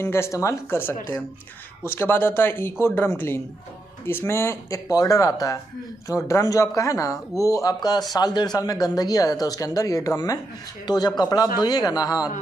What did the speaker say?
का इस्तेमाल कर सकते हैं। उसके बाद आता है eco drum clean. इसमें एक पाउडर आता है, तो ड्रम जो आपका है ना वो आपका साल 1.5 साल में गंदगी आ जाता है उसके अंदर, ये ड्रम में। तो जब कपड़ा आप धोइएगा ना, हाँ।